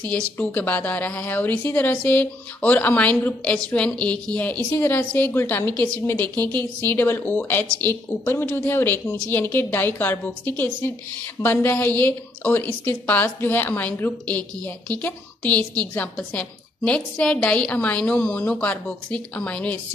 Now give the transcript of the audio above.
CH2 के बाद आ रहा है। और इसी तरह से और amine group H2N एक ही है। इसी तरह से ग्लूटामिक एसिड में देखें कि COOH एक ऊपर मौजूद है और एक नीचे, यानी कि die carboxylic acid बन रहा है ये, और इसके पास जो है अमाइन ग्रुप एक ही है। ठीक है, तो ये इसकी एग्जांपल्स हैं। नेक्स्ट है di amino monocarboxylic amino acid.